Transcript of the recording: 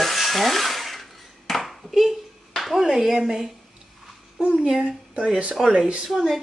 Pieprzem i polejemy. U mnie to jest olej słoneczny.